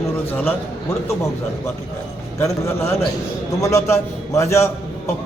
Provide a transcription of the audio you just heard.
झाला म्हणून तो भाऊक झाला, बाकी काय नाही. कारण मुलगा लहान आहे. तो म्हणला होता माझ्या.